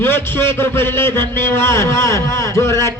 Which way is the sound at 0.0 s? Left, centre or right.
Left.